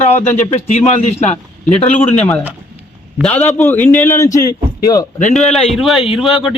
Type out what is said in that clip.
రావద్దని చెప్పేసి తీర్మానం తీసిన లెటర్లు కూడా ఉన్నాయి మా దగ్గర. దాదాపు ఇన్నేళ్ల నుంచి 2020, 21,